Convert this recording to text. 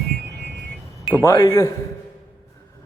তো ভাই, এই যে।